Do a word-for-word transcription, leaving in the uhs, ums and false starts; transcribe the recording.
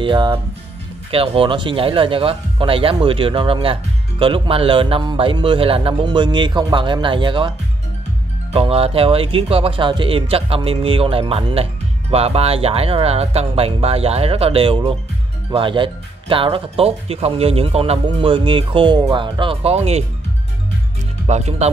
Uh, cái đồng hồ nó sẽ nhảy lên nha các bác. Con này giá mười triệu năm trăm ngàn. Clubman L năm bảy mươi hay là năm bốn mươi nghi không bằng em này nha các bác. Còn uh, theo ý kiến của các bác sao chứ im chắc âm im nghi con này mạnh này, và ba giải nó ra nó cân bằng, ba giải rất là đều luôn, và giải cao rất là tốt, chứ không như những con năm bốn mươi nghi khô và rất là khó nghi. Và chúng ta.